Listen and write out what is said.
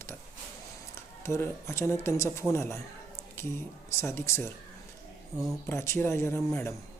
तर अचानक त्यांचा फोन आला की सादिक सर, प्राची राजाराम मॅडम.